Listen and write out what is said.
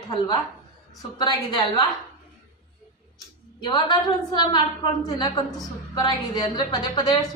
ಹಲ್ವಾ ಸೂಪರಾಗಿದೆ ಅಲ್ವಾ? ಯಾವಾಗಾದ್ರೂ ಒಂದ್ಸಲ ಮಾಡ್ಕೊಂಡು ತಿನ್ನೋಕ್ಕಂತೂ ಸೂಪರಾಗಿದೆ. ಅಂದರೆ ಪದೇ ಪದೇ.